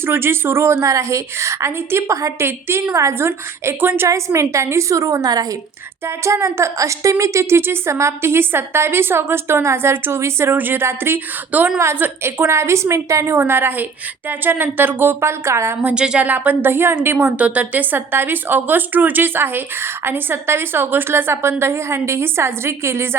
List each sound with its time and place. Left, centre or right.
0.0 s a woman's voice: right
2.9 s a woman's voice: right
4.1 s a woman's voice: right
6.1 s a woman's voice: right
11.5 s a woman's voice: right
13.3 s speech: right
15.2 s a woman's voice: right
16.0 s a woman's voice: centre
16.2 s speech: right
17.3 s speech: right